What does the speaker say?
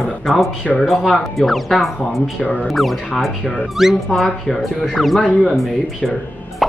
的。然后皮儿的话有蛋黄皮儿、抹茶皮儿、樱花皮儿，这个是蔓越莓皮儿。